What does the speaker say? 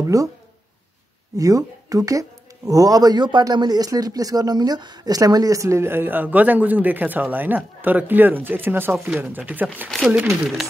W U 2K हो। अब यो पार्टलाई मैले यसले रिप्लेस गर्न मिल्यो, यसलाई मैले यसले गजाङ गुजुङ देखाएको छ होला, होइन, तर क्लियर हुन्छ, एकछिनमा सब क्लियर हुन्छ, ठिक छ। So let me do this.